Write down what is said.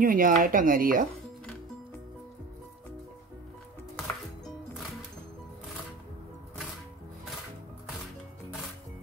കുഞ്ഞു കുഞ്ഞായിട്ട് അങ്ങ് അരിയുക.